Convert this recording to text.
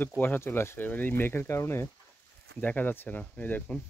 কুয়াশা চলে আসে, এবার এই মেঘের কারণে দেখা যাচ্ছে না। এই দেখুন।